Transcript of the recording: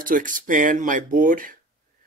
To expand my board.